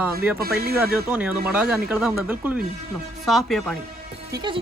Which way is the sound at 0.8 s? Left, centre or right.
Centre.